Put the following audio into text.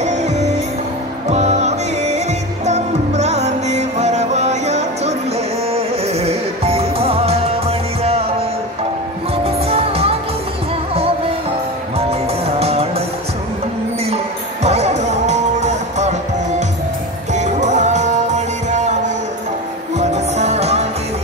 മാവേലി തമ്പ്രാന്റെ വരവായ ചൊല്ല് തിരുവാവണിരാവ്. മനസ്സാകെ നിലാവ്. മലയാള ചുണ്ടിൽ മലരോണ പാട്ട് തിരുവാവണിരാവ് മനസ്സാകെ.